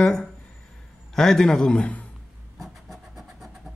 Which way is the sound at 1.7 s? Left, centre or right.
Left.